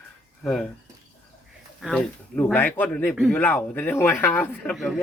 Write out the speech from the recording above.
เออ เอา ได้ลูกหลายคนนี่ไปอยู่เล่าวแต่ได้หวยหาแบบ